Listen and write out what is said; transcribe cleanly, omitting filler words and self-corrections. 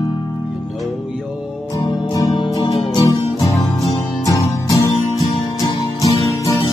You know you're the one.